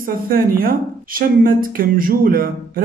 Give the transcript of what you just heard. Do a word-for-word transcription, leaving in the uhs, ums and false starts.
الثانية: شمت كمجولة.